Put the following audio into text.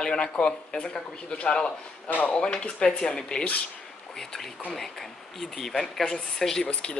Ali onako, ne znam kako bih je dočarala. Ovo je neki specijalni pliš koji je toliko mekan i divan. Kažu da se sve živo skida.